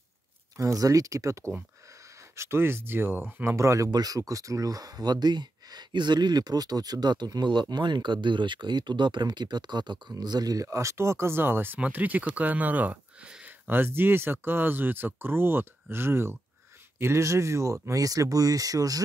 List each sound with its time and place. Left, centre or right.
0.6 s speech: right
3.4 s speech: right
3.9 s speech: right